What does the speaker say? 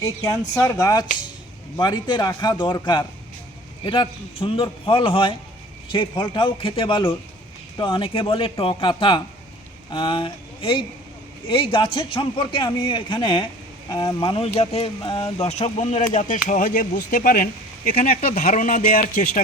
এই ক্যান্সার গাছ বাড়িতে রাখা দরকার। এটা সুন্দর ফল হয়, সেই ফলটাও খেতে ভালো। তো অনেকে বলে টক আতা। এই এই গাছের সম্পর্কে আমি এখানে মানুষ যাতে, দর্শক বন্ধুরা যাতে সহজে বুঝতে পারেন, এখানে একটা ধারণা দেওয়ার চেষ্টা।